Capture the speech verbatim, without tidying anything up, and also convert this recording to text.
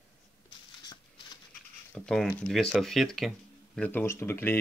Потом две салфетки для того, чтобы клей.